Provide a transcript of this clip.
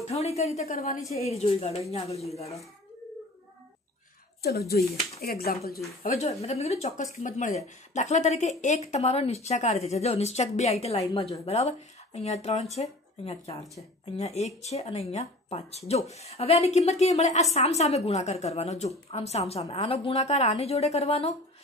ગોઠવણી કઈ રીતે કરવાની છે એ જોઈ કાઢો, અહીંયા આગળ જોઈ કાઢો. ચલો જોઈએ, એક એક્ઝામ્પલ જોઈએ. હવે જો મેં તમને કીધું ચોક્કસ કિંમત મળી જાય. દાખલા તરીકે એક તમારો નિશ્ચાયક આ રીતે છે. જો નિશ્ચાયક બે આ રીતે લાઈનમાં જોઈએ, બરાબર? અહીંયા 3 છે, અહીંયા 4 છે, અહીંયા 1 છે અને અહીંયા 5 છે. જો હવે આની કિંમત કેવી મળે? આ સામ સામે ગુણાકાર કરવાનો. જો આમ સામ સામે આનો ગુણાકાર આની જોડે કરવાનો.